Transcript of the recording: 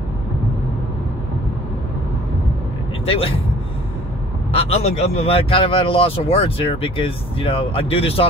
If they, I'm kind of at a loss of words here because, you know, I do this